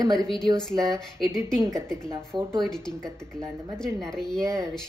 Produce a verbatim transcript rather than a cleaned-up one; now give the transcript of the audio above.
இந்த மாதிரி வீடியோஸில் எடிட்டிங் கற்றுக்கலாம், ஃபோட்டோ எடிட்டிங் கற்றுக்கலாம், இந்த மாதிரி நிறைய விஷயம்.